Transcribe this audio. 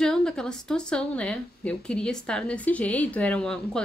Aquela situação, né? Eu queria estar nesse jeito, era um